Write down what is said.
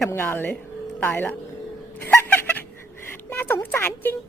ทำงานเลย ตายละ น่าสงสารจริง